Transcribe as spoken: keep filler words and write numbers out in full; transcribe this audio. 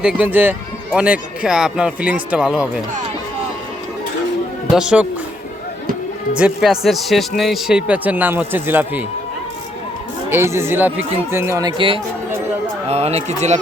দেখবেন যে অনেক আহ, আপনার ফিলিংসটা ভালো হবে। দর্শক, যে প্যাচের শেষ নেই সেই প্যাচের নাম হচ্ছে জিলাপি। এই যে জিলাপি কিনতেন অনেকে, আহ, অনেকে জিলাপি।